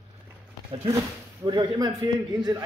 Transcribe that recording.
Natürlich würde ich euch immer empfehlen, gehen Sie in